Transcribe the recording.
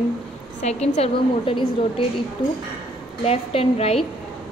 Second servo motor is rotated to left and right.